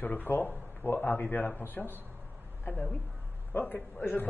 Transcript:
Sur le corps pour arriver à la conscience? Ah bah oui. Ok. Je